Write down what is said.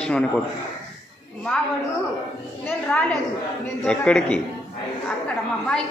మావాడు నేను రాలేదు. నేను ఎక్కడికి? అక్కడ మా బాయి.